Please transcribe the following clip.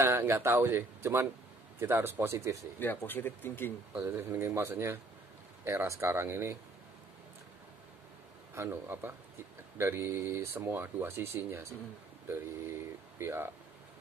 Nggak tahu sih, cuman kita harus positif sih. Ya, positive thinking. Positif thinking maksudnya era sekarang ini anu apa, dari semua dua sisinya sih, dari pihak.